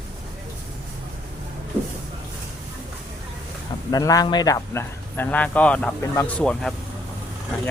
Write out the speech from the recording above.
ครับด้านล่างไม่ดับนะ ด้านล่างก็ดับเป็นบางส่วนครับ